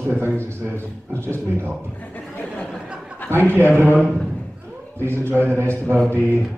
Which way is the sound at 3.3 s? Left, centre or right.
Right.